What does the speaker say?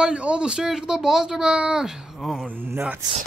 On the stage for the Monster Bash! Oh, nuts.